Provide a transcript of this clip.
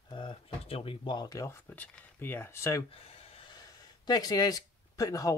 Don't be wildly off, but yeah. So next thing is putting the whole